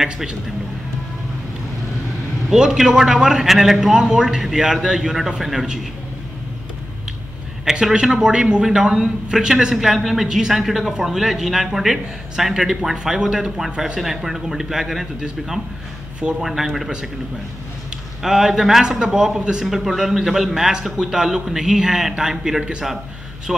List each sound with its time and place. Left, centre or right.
2.5 s a man's voice: centre
7.8 s a man's voice: centre
13.9 s a man's voice: centre
16.2 s a man's voice: centre
16.4 s speech: centre
18.2 s a man's voice: centre